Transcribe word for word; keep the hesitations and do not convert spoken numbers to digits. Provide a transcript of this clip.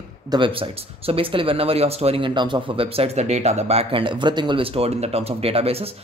the websites. So basically, whenever you are storing in terms of websites, the data, the backend, everything will be stored in the terms of databases.